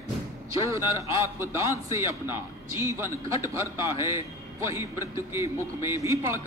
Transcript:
जो नर आत्मदान से अपना जीवन घट भरता है, वही मृत्यु के मुख में भी पड़कर।